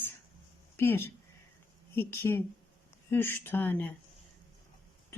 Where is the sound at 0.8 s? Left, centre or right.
Centre.